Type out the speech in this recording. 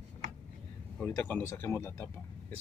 Ahorita cuando saquemos la tapa.